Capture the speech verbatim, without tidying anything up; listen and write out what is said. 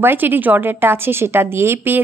Dubai cherry জর্ডেটটা আছে সেটা দিয়েই পেয়ে।